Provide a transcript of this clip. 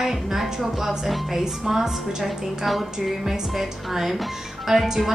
Nitrile gloves and face mask, which I think I will do in my spare time, but I do want